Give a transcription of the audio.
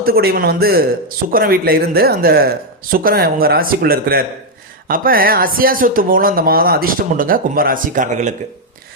கூடியவன் வந்து சுக்கிரன் வீட்டில் இருந்து அந்த சுக்கிரன் உங்கள் ராசிக்குள்ளே இருக்கிறார். அப்போ அசியா சொத்து மூலம் அந்த மாதம் அதிர்ஷ்டம் உண்டுங்க கும்பராசிக்காரர்களுக்கு.